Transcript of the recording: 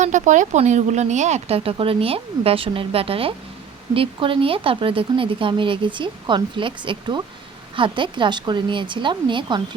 ঘন্টা পরে পনিরগুলো নিয়ে একটা একটা করে নিয়ে বেসনের ব্যাটারে ডিপ করে নিয়ে তারপরে দেখুন এদিকে আমি রেখেছি কর্নফ্লেক্স, একটু হাতে ক্রাশ করে নিয়েছিলাম, নিয়ে।